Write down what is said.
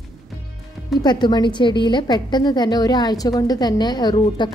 ഈ 10 മണി ചെടിയിൽ പെട്ടെന്ന് തന്നെ ഒരാഴ്ച കൊണ്ട് തന്നെ റൂട്ടൊക്കെ